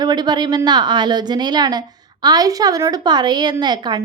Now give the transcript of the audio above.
മറുപടി പറയുമെന്ന ആലോചനയിലാണ്. ആയുഷ് അവനോട് പറയുമെന്ന്.